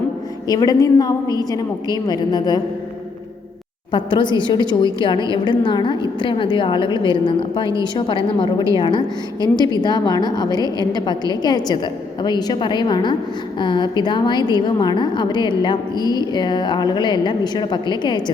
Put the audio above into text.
എവിടെ നിന്നാവും ഈ ജനമൊക്കെയും വരുന്നത്? പത്രോസ് ഈശോയോട് ചോദിക്കുകയാണ്, എവിടെ നിന്നാണ് ഇത്രയും അധികം ആളുകൾ വരുന്നത്? അപ്പോൾ അതിന് ഈശോ പറയുന്ന മറുപടിയാണ്, എന്റെ പിതാവാണ് അവരെ എന്റെ പക്കലേക്ക് അയച്ചത്. അപ്പോൾ ഈശോ പറയുവാണ്, പിതാവായ ദൈവമാണ് അവരെയെല്ലാം, ഈ ആളുകളെയെല്ലാം ഈശോയുടെ പക്കലേക്ക് അയച്ചത്.